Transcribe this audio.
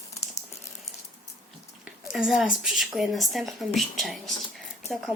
Zaraz przyszykuję następną część. Tylko